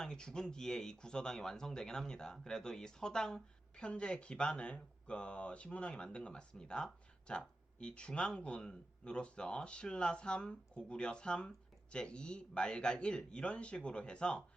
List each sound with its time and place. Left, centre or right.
0.0 s speech: centre